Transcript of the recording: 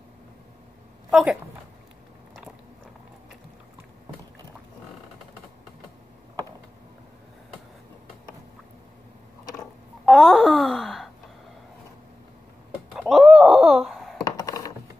Okay. Oh. Oh.